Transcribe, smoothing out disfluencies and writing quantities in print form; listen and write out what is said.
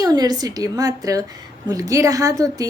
University मात्र मुलगी राहत होती.